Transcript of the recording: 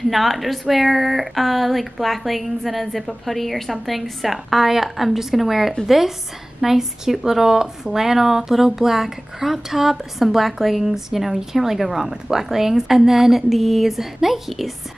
Not just wear like black leggings and a zip-up hoodie or something. So I am just gonna wear this nice cute little flannel, little black crop top, some black leggings, you know, you can't really go wrong with black leggings, and then these Nikes.